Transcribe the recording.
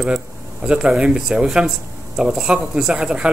شباب؟ هتطلع العين بتساوي 5. طب اتحقق من صحة الحل.